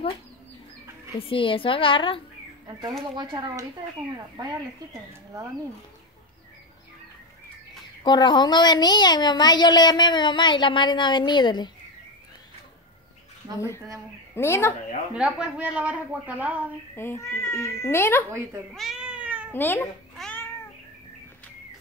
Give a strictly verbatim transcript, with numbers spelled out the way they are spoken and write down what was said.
Pues. Que si eso agarra. Entonces lo voy a echar ahorita ya como la... Vaya, les quito la Nino. Con razón no venía, y mi mamá, yo le llamé a mi mamá y la Mari no ha venido. Le. No, pues tenemos. Nino. Mira, pues fui a lavar esa guacalada, ve. Eh. Y, y... Nino. Oíste. Nino.